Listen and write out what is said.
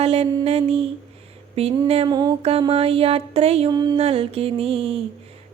നീ പിന്നെ മൂകമായി യാത്രയും നൽകി നീ.